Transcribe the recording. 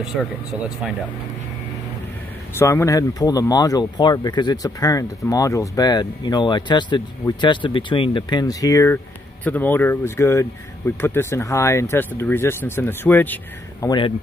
Circuit, so let's find out. So I went ahead and pulled the module apart because it's apparent that the module is bad. You know, we tested between the pins here to the motor, it was good. We put this in high and tested the resistance in the switch. I went ahead and